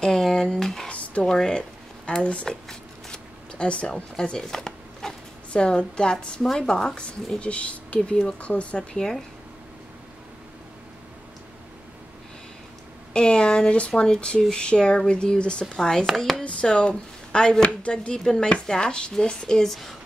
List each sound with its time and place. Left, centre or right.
0.0 s speech: centre
0.8 s a sound: left
1.2 s speech: centre
2.4 s shuffling cards: centre
4.4 s a sound: centre
5.5 s speech: centre
6.4 s a woman's voice: centre
7.3 s speech: left
13.1 s a woman's voice: centre